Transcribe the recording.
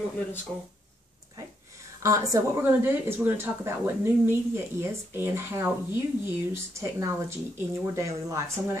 Middle School. Okay. So what we're going to do is we're going to talk about what new media is and how you use technology in your daily life. So I'm going to